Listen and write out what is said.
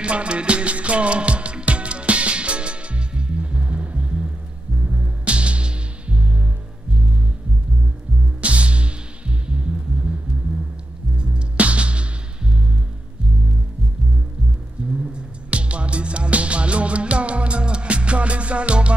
On the disco. Love this, I love, I love, Lord. Cause this I love.